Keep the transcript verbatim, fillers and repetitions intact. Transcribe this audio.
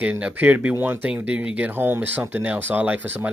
Can appear to be one thing, then you get home it's something else. So I like for somebody.